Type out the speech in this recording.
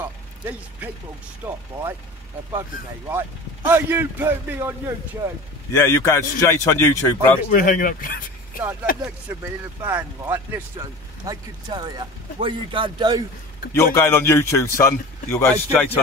These people stop, right? They're bugging me, right? Are you putting me on YouTube? Yeah, you're going straight on YouTube, bro. We're hanging up. No, no, next to me in the van, right? Listen, they can tell you. What are you going to do? You're going on YouTube, son. You're going straight on.